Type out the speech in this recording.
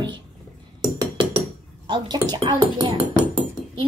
I'll get you out of there. You